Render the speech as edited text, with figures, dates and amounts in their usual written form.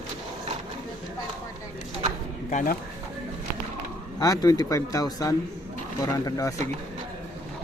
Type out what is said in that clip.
Magkano? Ah, 25,400. Oh, sige.